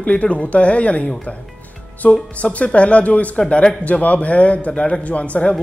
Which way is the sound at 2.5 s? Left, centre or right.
Left.